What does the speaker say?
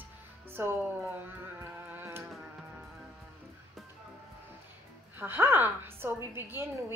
So, so we begin.